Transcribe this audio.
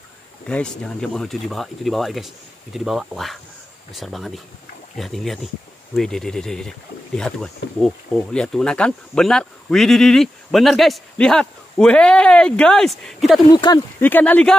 Guys, jangan diam. Oh, itu di bawah, itu di bawah guys. Itu di bawah. Wah, besar banget nih. Lihat nih, lihat nih. Wih, deh. Lihat tuh, guys. Oh, lihat tuh, nah kan? Benar. Wih, di. Benar guys. Lihat. Weh, guys, kita temukan ikan aligator.